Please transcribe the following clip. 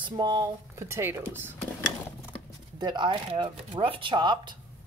Small potatoes that I have rough chopped.